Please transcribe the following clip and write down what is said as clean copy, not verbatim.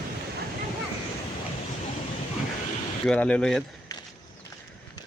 वर आलेलो आहेत.